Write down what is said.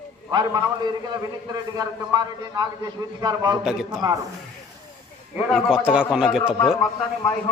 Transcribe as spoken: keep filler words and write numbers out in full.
వారి మనవలు ఇరిగిల వినీత్ రెడ్డి గారు, తిమ్మారెడ్డి నాగజస్విత్ గారు బుడ్డ గిత్త. బహుకరిస్తున్నారు. ఇది కొత్తగా కొన్న గిత్త బ్రో. మొత్తాన్ని.